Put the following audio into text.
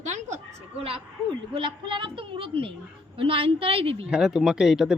দান করছে গোলাপ ফুল, গোলাপ ফুল আমার তো মুরত নেই, ওই নয়নতারাই দিবি। হ্যাঁ, তোমাকে এইটাতে।